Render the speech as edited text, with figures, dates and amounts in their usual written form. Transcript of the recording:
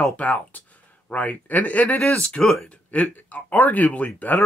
Help out, right? And it is good. It arguably better.